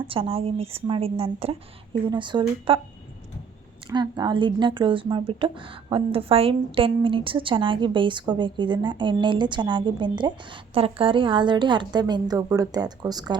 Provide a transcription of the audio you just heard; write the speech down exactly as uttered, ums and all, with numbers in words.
ಚೆನ್ನಾಗಿ ಮಿಕ್ಸ್ ಮಾಡಿದ ನಂತರ ಇದನ್ನು ಸ್ವಲ್ಪ ಲಿಡ್ನ ಕ್ಲೋಸ್ ಮಾಡಿಬಿಟ್ಟು ಒಂದು five ten minutes ಚೆನ್ನಾಗಿ ಬೇಯಿಸ್ಕೋಬೇಕು. ಇದನ್ನು ಎಣ್ಣೆಯಲ್ಲೇ ಚೆನ್ನಾಗಿ ಬೆಂದರೆ ತರಕಾರಿ ಆಲ್ರೆಡಿ ಅರ್ಧ ಬೆಂದೋಗ್ಬಿಡುತ್ತೆ, ಅದಕ್ಕೋಸ್ಕರ.